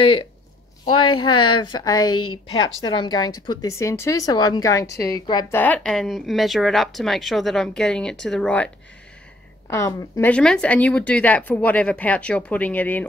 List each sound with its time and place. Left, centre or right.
0.0 s a woman's voice: left
0.8 s a woman's voice: left
1.3 s a woman's voice: centre
9.7 s speech: centre